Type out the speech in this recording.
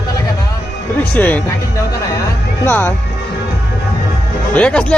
रिक्षे ना हे कसले?